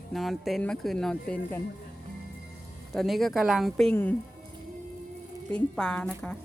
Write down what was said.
นอนเต็นท์เมื่อคืนนอนเต็นท์กัน ตอนนี้ก็กำลังปิ้ง ปิ้งปลานะคะ